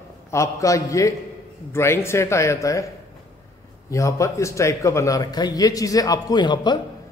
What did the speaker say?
आपका ये drawing set आ जाता है, यहाँ पर इस टाइप का बना रखा है। ये चीजें आपको यहाँ पर।